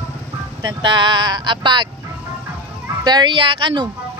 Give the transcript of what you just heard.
Tanta a bag. Perya kanu.